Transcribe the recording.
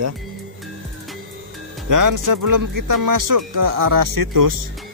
Dan sebelum kita masuk ke arah situs,